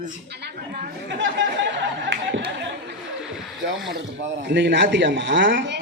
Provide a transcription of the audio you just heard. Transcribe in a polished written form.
இன்னைக்கு ஞாயிற்றுக்கிழமை.